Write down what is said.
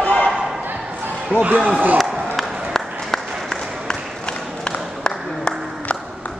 Cobianchi.